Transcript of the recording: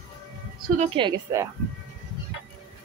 소독해야겠어요.